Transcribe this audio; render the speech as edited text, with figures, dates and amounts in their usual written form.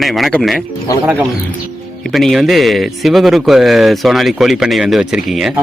அண்ணே வணக்கம்ண்ணே. வணக்கம். இப்போ நீங்கள் வந்து சிவகுரு சோனாலி கோழி பண்ணை வந்து வச்சுருக்கீங்க.